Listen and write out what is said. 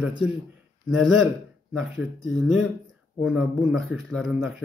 Öğretir, neler nakşettiğini ona bu nakışları.